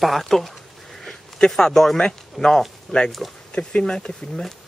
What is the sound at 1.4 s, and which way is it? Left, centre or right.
Speech, left.